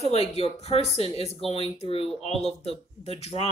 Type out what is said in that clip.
Feel like your person is going through all of the drama.